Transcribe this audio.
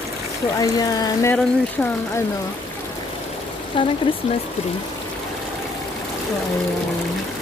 So, ayan. Meron siyang ano, parang Christmas tree. So, ayan.